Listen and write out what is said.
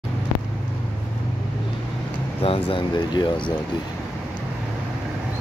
زن زندگی آزادی.